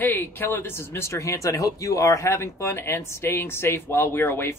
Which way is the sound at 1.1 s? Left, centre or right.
Left.